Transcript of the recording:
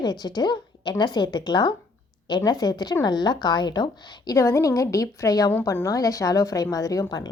வச்சுட்டு எண்ணெய் சேர்த்துக்கலாம். எண்ணெய் சேர்த்துட்டு நல்லா காயட்டும். இதை வந்து நீங்கள் டீப் ஃப்ரையாகவும் பண்ணலாம், இல்லை ஷாலோ ஃப்ரை மாதிரியும் பண்ணலாம்.